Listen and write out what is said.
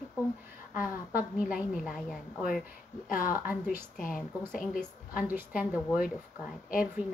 Pong pagnilay-nilayan or understand, kung sa English, understand the Word of God every